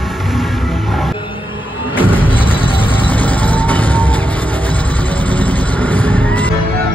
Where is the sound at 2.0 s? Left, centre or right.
Centre.